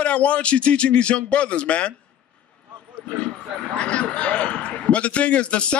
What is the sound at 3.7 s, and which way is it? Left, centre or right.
A man's voice, left.